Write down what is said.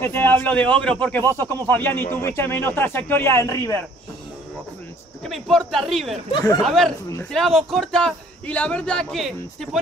Que te hablo de ogro porque vos sos como Fabián y tuviste menos trayectoria en River. ¿Qué me importa River? A ver, te la hago corta y la verdad que te pones.